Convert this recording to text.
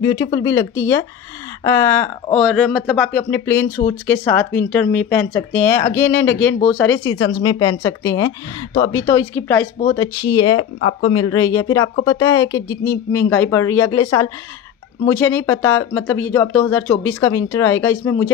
Beautiful भी लगती है। और मतलब आप ये अपने प्लेन सूट्स के साथ विंटर में पहन सकते हैं, again and again बहुत सारे सीजन्स में पहन सकते हैं। तो अभी तो इसकी प्राइस बहुत अच्छी है, आपको मिल रही है। फिर आपको पता है कि जितनी महंगाई बढ़ रही है, अगले साल मुझे नहीं पता, मतलब ये जो अब 2024 का विंटर आएगा इसमें मुझे।